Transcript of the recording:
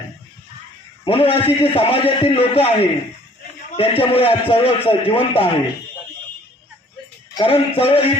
म्हणून अशी जी समाजातील लोक आहेत, त्यांच्यामुळे आज चळवळ जिवंत आहे, कारण चळवळ ही.